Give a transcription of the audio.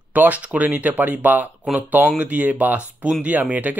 Tossed করে নিতে পারি, বা কোনো তং দিয়ে বা স্পুন দিয়ে আমি এটাকে।